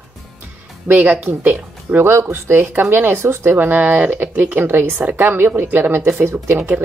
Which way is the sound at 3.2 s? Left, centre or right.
Right.